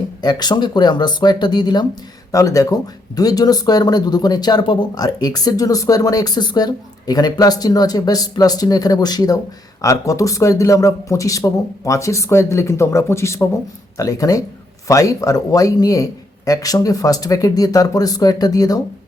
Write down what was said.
একসঙ্গে করে আমরা স্কোয়ারটা দিয়ে দিলাম। তাহলে দেখো, দুইয়ের জন্য স্কোয়ার মানে দু দুগুণে চার পাবো, আর এক্সের জন্য স্কোয়ার মানে এক্স স্কোয়ার। এখানে প্লাস চিহ্ন আছে, ব্যাস, প্লাস চিহ্ন এখানে বসিয়ে দাও। আর কত স্কোয়ার দিলে আমরা 25 পাবো? পাঁচের স্কোয়ার দিলে কিন্তু আমরা 25 পাবো। তাহলে এখানে ফাইভ আর ওয়াই নিয়ে একসঙ্গে ফার্স্ট ব্র্যাকেট দিয়ে তারপরে স্কোয়ারটা দিয়ে দাও।